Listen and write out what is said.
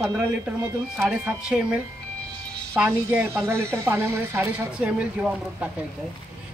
15 लिटरमधून 750 ml पाणी जे आहे, 15 litre पाण्यामध्ये 750 ml जीवामृत टाकायचं आहे.